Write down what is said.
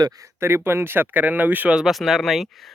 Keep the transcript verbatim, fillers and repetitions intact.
तरी पण शेतकऱ्यांना विश्वास बसणार नाही.